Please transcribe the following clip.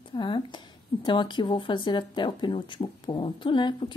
Tá? Então, aqui eu vou fazer até o penúltimo ponto, né? Porque